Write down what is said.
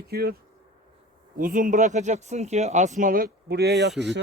Gerekiyor. Uzun bırakacaksın ki asmalık buraya yakışır.